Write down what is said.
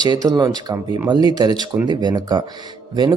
చేతుల్లోంచి కంపి మళ్ళీ తెరుచుకుంది వెనుక.